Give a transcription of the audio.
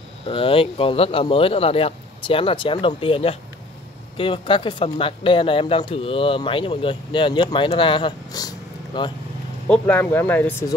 Đấy, còn rất là mới, rất là đẹp. Chén là chén đồng tiền nha. Các cái phần mạch đen này em đang thử máy nha mọi người, nên là nhớt máy nó ra ha. Rồi, ốp lam của em này được sử dụng.